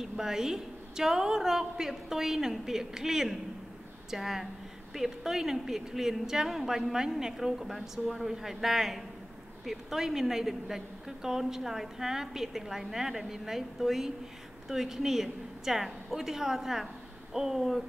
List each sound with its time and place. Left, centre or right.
0.0 s a woman's voice: centre